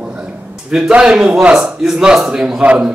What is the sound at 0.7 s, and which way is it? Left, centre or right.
A man's voice, centre.